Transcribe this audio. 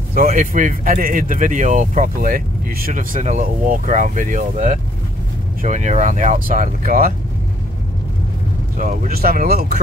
So if we've edited the video properly, you should have seen a little walk around video there, showing you around the outside of the car. So we're just having a little